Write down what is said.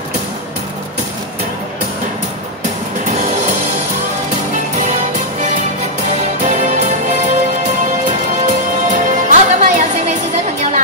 好，咁啊，有請李小姐同右。